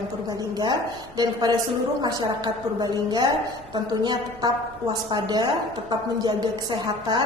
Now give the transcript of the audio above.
Purbalingga, dan kepada seluruh masyarakat Purbalingga tentunya tetap waspada, tetap menjaga kesehatan.